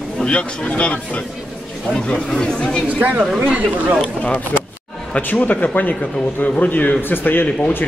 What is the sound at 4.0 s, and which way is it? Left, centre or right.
Speech, left.